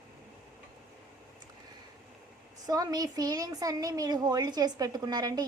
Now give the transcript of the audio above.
So మీ feelings అన్నీ మీరు hold చేసి పెట్టుకున్నారంటే.